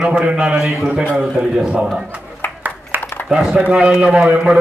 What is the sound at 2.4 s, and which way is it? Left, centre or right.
Clapping, left.